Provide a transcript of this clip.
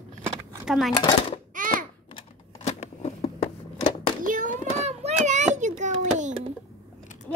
Come on. Ah. Yo, Mom, where are you going?